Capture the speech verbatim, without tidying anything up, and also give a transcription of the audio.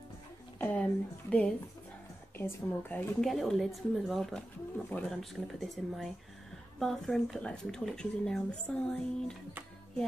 Um, this is from Wilko. You can get little lids from them as well, but I'm not bothered. I'm just going to put this in my bathroom, put like some toiletries in there on the side. Yeah.